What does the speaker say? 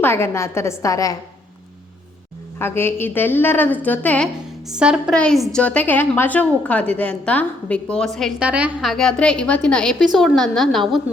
ಬ್ಯಾಗನ್ನು ತರಿಸ್ತಾರೆ. ಹಾಗೆ ಇದೆಲ್ಲರ ಜೊತೆ ಸರ್ಪ್ರೈಸ್ ಜೊತೆಗೆ ಮಜವೂ ಕಾದಿದೆ ಅಂತ ಬಿಗ್ ಬಾಸ್ ಹೇಳ್ತಾರೆ. ಹಾಗಾದರೆ ಇವತ್ತಿನ ಎಪಿಸೋಡ್ನನ್ನು ನಾವು.